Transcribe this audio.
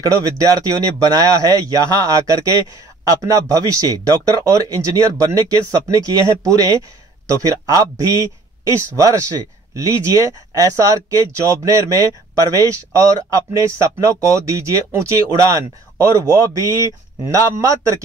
सैकड़ों विद्यार्थियों ने बनाया है यहां आकर के अपना भविष्य, डॉक्टर और इंजीनियर बनने के सपने किए हैं पूरे। तो फिर आप भी इस वर्ष लीजिए SRK Jobner में प्रवेश और अपने सपनों को दीजिए ऊंची उड़ान, और वो भी नाममात्र।